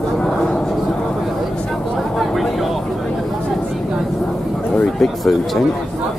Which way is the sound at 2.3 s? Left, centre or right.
Centre.